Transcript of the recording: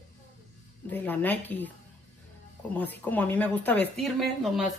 De la Nike. Como así como a mí me gusta vestirme, nomás.